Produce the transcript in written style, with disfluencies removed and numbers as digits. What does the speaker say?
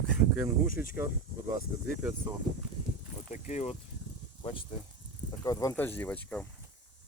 Кенгушечка, будь ласка, 2500. Отакий от, бачите, така от вантажівочка.